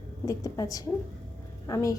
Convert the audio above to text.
দেখতে পাচ্ছেন আমি।